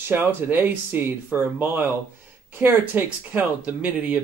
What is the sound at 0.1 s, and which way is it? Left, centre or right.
Speech, right.